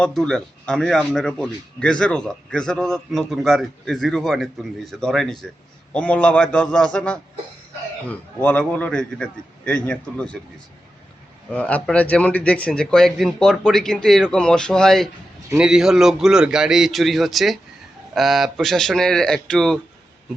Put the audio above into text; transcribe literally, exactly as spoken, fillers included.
দুলেল আমি আপনারা বলি, গেছে রোজা গেছে রোজা নতুন গাড়ি এই জিরো পয়েন্ট তুল নিয়েছে, ধরাই নিছে। ও মোল্লা ভাই দরজা আছে না, হুম। ওয়ালা গুলো রেখে দি এই হিয়া তুলে চলে গেছে। আহ, আপনারা যেমনটি দেখছেন যে কয়েকদিন পর পরই কিন্তু এরকম অসহায় নিরীহ লোকগুলোর গাড়ি চুরি হচ্ছে। আহ, প্রশাসনের একটু।